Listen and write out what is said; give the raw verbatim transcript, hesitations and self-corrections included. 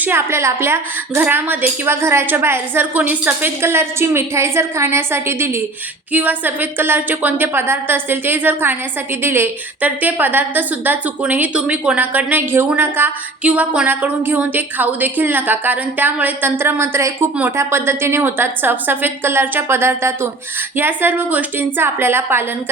आपल्याला आपल्या घरामध्ये किंवा घराच्या बाहेर जर कोणी सफेद कलरची मिठाई जर खाण्यासाठी दिली किंवा सफेद कलरचे कोणते पदार्थ असतील ते जर खाण्यासाठी दिले तर ते पदार्थसुद्धा चुकूनही तुम्ही कोणाकडनं घेऊ नका किंवा कोणाकडून घेऊन ते खाऊ देखील नका, कारण त्यामुळे तंत्रमंत्र हे खूप मोठ्या पद्धतीने होतात स सफेद कलरच्या पदार्थातून. या सर्व गोष्टींचं आपल्याला पालन.